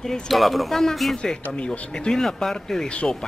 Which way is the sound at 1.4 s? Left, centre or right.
Left.